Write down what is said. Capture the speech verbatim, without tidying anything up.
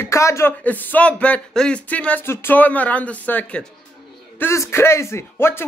Ricciardo is so bad that his team has to tow him around the circuit. This is crazy. What?